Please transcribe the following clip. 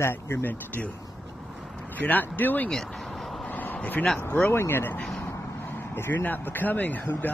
That you're meant to do. If you're not doing it, if you're not growing in it, if you're not becoming who